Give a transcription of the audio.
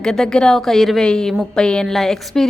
దగ్గర దగ్గర ఒక 20-30 ఏళ్ళ ఎక్స్పీరియన్స్.